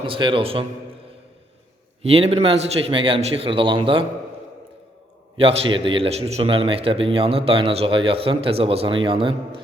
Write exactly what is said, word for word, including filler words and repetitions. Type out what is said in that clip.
Xeyir olsun. Yeni bir mənzil çəkməyə gəlmişik Xırdalanda. Yaxşı yerdə yerləşir. Üç nömrəli məktəbin yanı, dayanacağa yaxın, Təzə bazarın yanı.